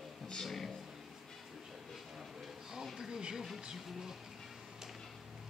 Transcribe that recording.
Let's see. I don't think I shuffled super well.